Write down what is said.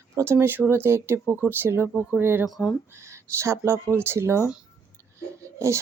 প্রথমে শুরুতে একটি পুকুর ছিল, পুকুরে এরকম শাপলা ফুল ছিল। এই।